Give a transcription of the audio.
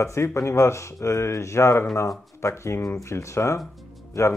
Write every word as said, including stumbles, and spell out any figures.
Ponieważ ziarna w takim filtrze, ziarna